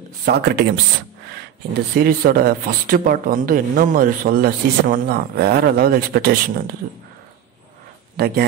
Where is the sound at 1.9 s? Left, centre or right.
Right.